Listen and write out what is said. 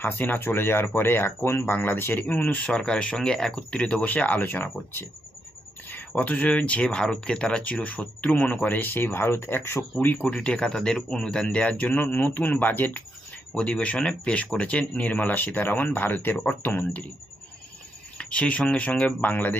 হাসিনা চলে যাওয়ার পরে এখন বাংলাদেশের ইউনূস সরকারের সঙ্গে একত্রিত বসে আলোচনা করছে। অথচ যে ভারতকে তারা চিরশত্রু মনে করে, সেই ভারত 120 কোটি টাকা তাদের অনুদান দেওয়ার জন্য নতুন বাজেট অধিবেশনে পেশ করেছে নির্মলা সীতারামন, ভারতের অর্থমন্ত্রী। সেই সঙ্গে সঙ্গে বাংলাদেশ।